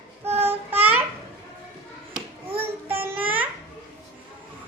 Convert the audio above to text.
पोळपाट, उलटणं.